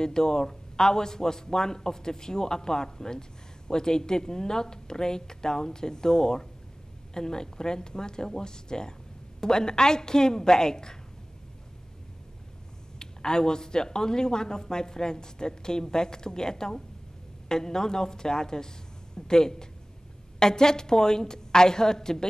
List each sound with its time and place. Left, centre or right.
0.0 s a man's voice: left
13.0 s a man's voice: left